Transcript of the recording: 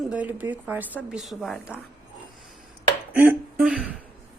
Böyle büyük varsa bir su bardağı.